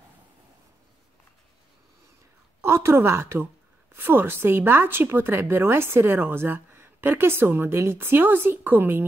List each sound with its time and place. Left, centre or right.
2.6 s a woman's voice: right